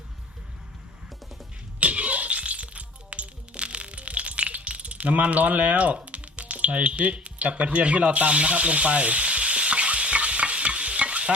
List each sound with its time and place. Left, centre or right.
1.8 s music: right